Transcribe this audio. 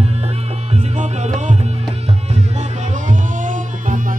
Singo Barong. Singo Barong.